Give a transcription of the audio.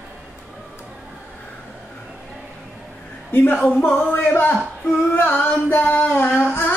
今思えば不安だ。